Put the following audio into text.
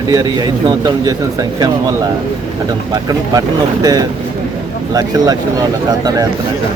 రెడ్డి గారు ఈ 5 సంవత్సరాలు చేసిన సంక్షేమం వల్ల అతను పక్కన బటన్ నొక్కితే లక్షల లక్షల వాళ్ళ ఖాతాలు వేస్తున్నట్టు.